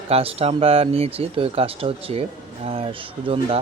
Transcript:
কাজটা আমরা নিয়েছি, তো এই কাজটা হচ্ছে সুজন দা।